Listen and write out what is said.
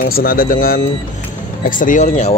Senada dengan eksteriornya.